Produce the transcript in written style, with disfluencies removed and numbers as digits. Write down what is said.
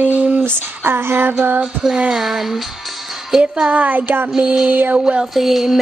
Dreams, I have a plan. If I got me a wealthy